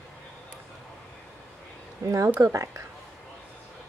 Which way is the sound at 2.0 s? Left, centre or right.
Right.